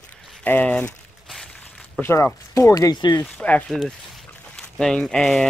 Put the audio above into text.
And we're starting off 4 gate series after this thing, and.